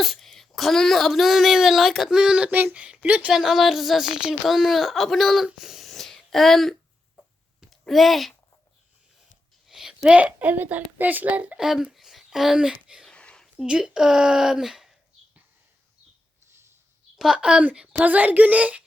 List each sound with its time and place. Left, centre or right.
0.0 s speech: centre
2.0 s speech: centre
3.3 s speech: centre
5.5 s a sound: centre
7.7 s speech: centre
9.6 s a sound: centre
10.1 s a child's voice: right
11.5 s speech: centre
13.1 s a sound: centre
13.7 s speech: centre
17.3 s speech: centre
18.0 s a child's voice: right